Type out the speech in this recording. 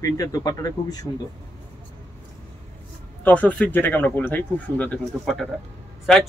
প্রিন্টের দোপাট্টাটা খুবই সুন্দর, তসর সিল্ক যেটাকে আমরা বলে থাকি, খুব সুন্দর দেখুন দোপাট্টাটা। সাইজ।